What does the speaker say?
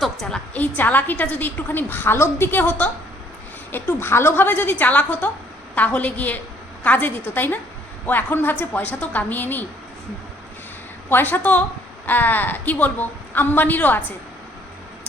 চালাক। এই চালাকিটা যদি একটুখানি ভালোর দিকে হতো, একটু ভালোভাবে যদি চালাক হতো, তাহলে গিয়ে কাজে দিত, তাই না? ও এখন ভাবছে পয়সা তো কামিয়ে নিই, পয়সা তো কি বলবো আম্বানিরও আছে।